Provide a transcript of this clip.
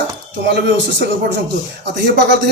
तुम्हाला व्यवस्थित सगळं पडू शकतो. आता हे बघाल तर.